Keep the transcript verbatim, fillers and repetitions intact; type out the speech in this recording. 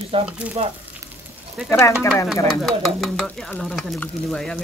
Keren, keren, keren. Bibimbap, ya Allah, rasanya begini, Pak. Ya.